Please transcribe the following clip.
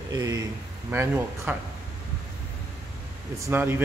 A manual cut. It's not even.